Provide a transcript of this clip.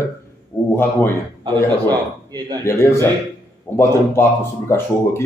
O Ragonha. E aí, Ragonha? E aí, Dani? Beleza? Vamos bater um papo sobre o cachorro aqui.